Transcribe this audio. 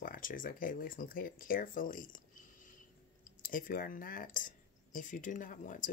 Watchers, okay? Listen carefully. If you do not want to